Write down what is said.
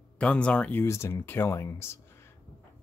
Guns aren't used in killings.